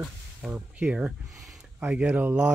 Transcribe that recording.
or here, I get a lot